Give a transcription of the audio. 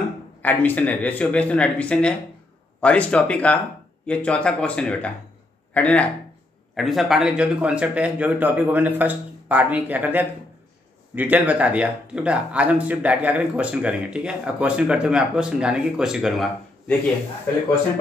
Admission है, ratio based on admission है। और इस टॉपिक का ये चौथा क्वेश्चन है बेटा, है ना। एडमिशन पार्ट का जो भी कॉन्सेप्ट है, जो भी टॉपिक वो मैंने फर्स्ट पार्ट में क्या कर दिया, डिटेल बता दिया, ठीक है बेटा। आज हम सिर्फ डायरेक्ट क्या करेंगे, क्वेश्चन करेंगे, ठीक है। और क्वेश्चन करते हुए मैं आपको समझाने की कोशिश करूंगा। देखिए पहले क्वेश्चन।